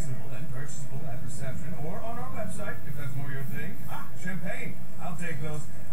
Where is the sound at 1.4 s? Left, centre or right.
Centre.